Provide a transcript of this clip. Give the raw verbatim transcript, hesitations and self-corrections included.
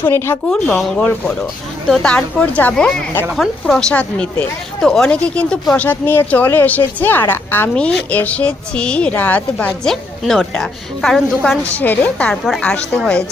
শনি ঠাকুর মঙ্গল করো। তো তারপর যাব এখন প্রসাদ নিতে। তো অনেকে কিন্তু প্রসাদ নিয়ে চলে এসেছে, আর আমি এসেছি রাত বাজে নটা, কারণ দোকান সেরে তারপর আসতে হয়েছে।